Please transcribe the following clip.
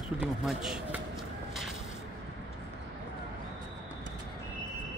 Los últimos match.